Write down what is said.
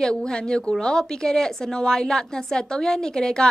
ဝူဟန်မြို့ကိုတော့ ပြီးခဲ့တဲ့ဇန်နဝါရီလ23ရက်နေ့ကတည်းက